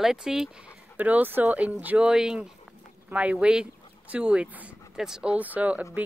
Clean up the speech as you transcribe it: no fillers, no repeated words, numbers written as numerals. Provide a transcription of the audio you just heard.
But also enjoying my way to it. That's also a big